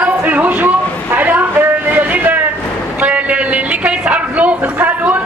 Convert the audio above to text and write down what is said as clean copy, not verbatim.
الهجوم على اللي كيتعرض له القانون.